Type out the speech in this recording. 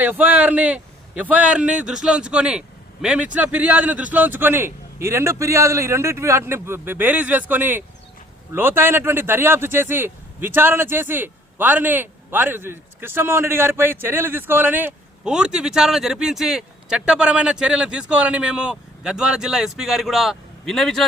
ఎఫ్ఐఆర్ని దృష్టిలో ఉంచుకొని, మేము ఇచ్చిన ఫిర్యాదుని దృష్టిలో ఉంచుకొని, ఈ రెండు ఫిర్యాదులు, ఈ రెండు వాటిని బేరీజ్ వేసుకొని లోతైనటువంటి దర్యాప్తు చేసి విచారణ చేసి వారి కృష్ణమోహన్ రెడ్డి గారిపై చర్యలు తీసుకోవాలని, పూర్తి విచారణ జరిపించి చట్టపరమైన చర్యలను తీసుకోవాలని మేము గద్వాల జిల్లా ఎస్పీ గారికి కూడా విన్నవించడం.